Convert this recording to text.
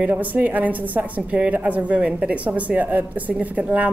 Obviously, and into the Saxon period as a ruin, but it's obviously a significant landmark.